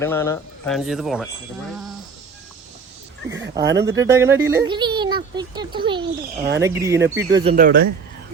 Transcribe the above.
ആന ടേൺ ചെയ്ത് പോണേ. ആന എന്നിട്ടിട്ടങ്ങനെ അടിയില് ആന ഗ്രീനപ്പ് ഇട്ട് വെച്ചിട്ടുണ്ട് അവിടെ.